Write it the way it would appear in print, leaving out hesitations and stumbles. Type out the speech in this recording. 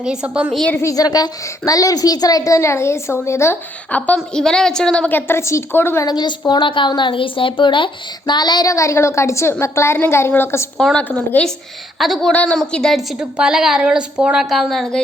Guys. അപ്പം ഈ ഒരു ഫീച്ചറൊക്കെ നല്ലൊരു ഫീച്ചറായിട്ട് തന്നെയാണ് ഗൈസ് തോന്നിയത്. അപ്പം ഇവനെ വെച്ചിട്ട് നമുക്ക് എത്ര ചീറ്റ് കോഡ് വേണമെങ്കിലും സ്പോൺ ആക്കാവുന്നതാണ് ഗൈസ്. ഞാൻ ഇപ്പോൾ ഇവിടെ 4000 കാര്യങ്ങളൊക്കെ അടിച്ച് മെക്ലാരനും കാര്യങ്ങളൊക്കെ സ്പോൺ ആക്കുന്നുണ്ട് ഗൈസ്. അതുകൂടാതെ നമുക്ക് ഇതടിച്ചിട്ട് പല കാറുകളും സ്പോൺ ആക്കാവുന്നതാണ്.